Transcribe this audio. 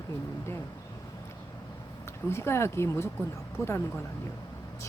게 있는데 정신과 약이 무조건 나쁘다는 건 아니에요.